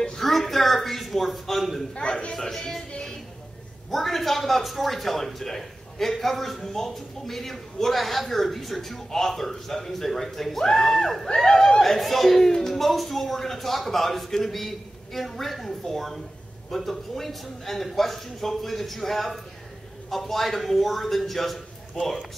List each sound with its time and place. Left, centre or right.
0.2 s speech: centre
2.0 s a man's voice: left
2.3 s speech: centre
3.9 s a man's voice: centre
11.8 s a man's voice: centre